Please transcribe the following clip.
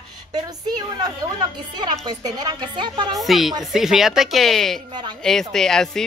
Pero sí, uno quisiera pues tener, aunque sea para un Sí, fíjate que así.